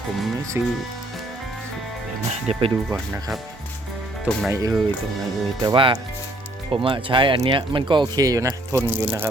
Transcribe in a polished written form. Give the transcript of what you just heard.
ผมซื้อ เดี๋ยวนะเดี๋ยวไปดูก่อนนะครับ ตรงไหนเอ่ยตรงไหนเอ่ยแต่ว่า ผมอะใช้อันเนี้ยมันก็โอเคอยู่นะ ทนอยู่นะครับ